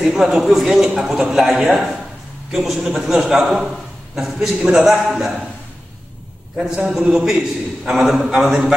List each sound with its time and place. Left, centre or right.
0.0 s a man's voice: centre
6.7 s a man's voice: centre